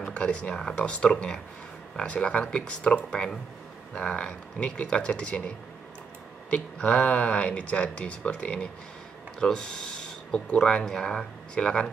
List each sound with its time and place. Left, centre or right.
0.1 s speech: left
6.5 s speech: left